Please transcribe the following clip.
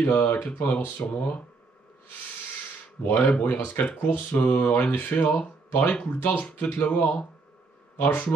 Il a 4 points d'avance sur moi. Ouais, bon, il reste 4 courses, rien n'est fait, hein. Pareil, Coulthard, je peux peut-être l'avoir. Hein. Ralf.